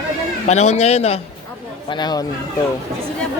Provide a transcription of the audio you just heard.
Panahon ngayon ah. Panahon to.